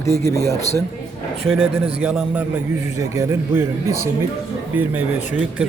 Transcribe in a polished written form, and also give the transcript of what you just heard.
Dediği gibi yapsın. Söylediğiniz yalanlarla yüz yüze gelin. Buyurun, bir simit, bir meyve suyu 40.